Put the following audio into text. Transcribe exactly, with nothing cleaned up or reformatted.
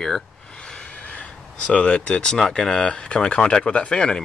Here, so that it's not gonna come in contact with that fan anymore.